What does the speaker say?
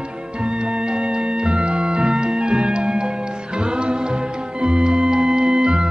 سهر.